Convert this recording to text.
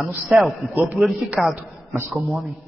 No céu, com o corpo glorificado, mas como homem.